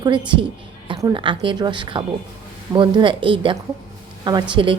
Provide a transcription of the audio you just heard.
করেছি, এখন আখের রস খাবো। বন্ধুরা এই দেখো আমার ছেলে।